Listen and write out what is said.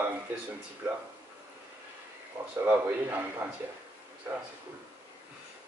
Inviter ce petit plat. Bon, ça va, vous voyez, il n'y en a même pas un tiers. Ça, c'est cool.